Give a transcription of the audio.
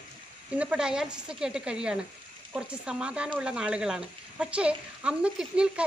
ഇന്നിപ്പോൾ ഡയാലിസിസ് ഒക്കെ ആയിട്ട് കഴിയാണ്. കുറച്ച് സമാധാനമുള്ള നാളുകളാണ്. പക്ഷേ അന്ന് കിഡ്നിയിൽ